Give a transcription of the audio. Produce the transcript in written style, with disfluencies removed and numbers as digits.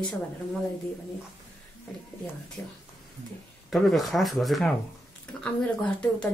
भनेर मलाई दियो भने अलिक उयो हुन्थ्यो। तपाईँको खास घर चाहिँ कहाँ हो? मेरो घर चाहिँ उता।